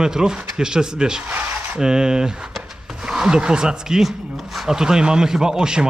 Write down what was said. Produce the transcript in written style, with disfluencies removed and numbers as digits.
Metrów, jeszcze wiesz, do posadzki, a tutaj mamy chyba 8.